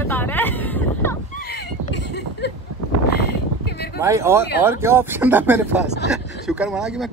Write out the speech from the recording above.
बता रहा है कि मेरे को भाई और क्या ऑप्शन था मेरे पास? शुक्र मना कि मैं।